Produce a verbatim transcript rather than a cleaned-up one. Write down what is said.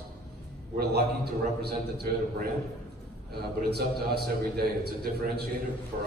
We're lucky to represent the Toyota brand, uh, but it's up to us every day. It's a differentiator for